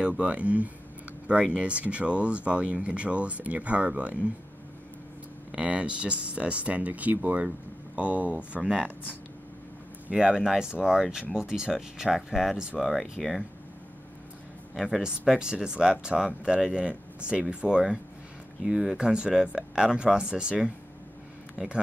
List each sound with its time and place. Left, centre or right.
0.2 s speech: right
5.5 s speech: centre
10.0 s speech: centre
14.8 s speech: centre